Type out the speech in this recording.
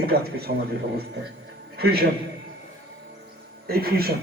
এটা আজকে সমাজের অবস্থা। ফিউশন, এই ফিউশন।